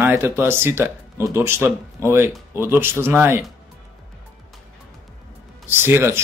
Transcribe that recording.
Знаете тоа сите, од општо, овој, од општо знаење. Сега.